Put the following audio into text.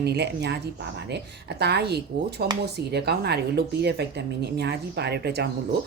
တွေလည်းအများကြီးပါပါတယ်။အသားရည်ကိုချောမွတ်စေတဲ့ကောင်းတာတွေကိုလုပ်ပေးတဲ့ vitamin တွေအများကြီးပါတဲ့အတွက်ကြောင့်မို့လို့။